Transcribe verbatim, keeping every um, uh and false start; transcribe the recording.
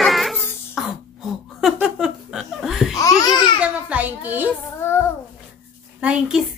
Oh. You're giving them a flying kiss? Flying kiss.